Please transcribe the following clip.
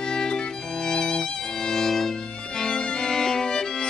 (no speech)